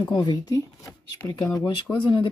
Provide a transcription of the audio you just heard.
Um convite, explicando algumas coisas, né?